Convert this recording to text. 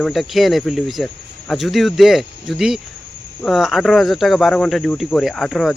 পেমেন্টটা খেয়ে নেয় ফিল্ড অফিসার। আর যদিও দেয়, যদি 18,000 টাকা 12 ঘন্টা ডিউটি করে, 18,000।